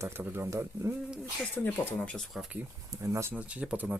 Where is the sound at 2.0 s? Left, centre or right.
Centre.